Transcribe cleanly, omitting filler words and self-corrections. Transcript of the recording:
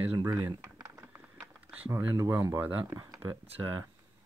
Isn't brilliant. Slightly underwhelmed by that, but.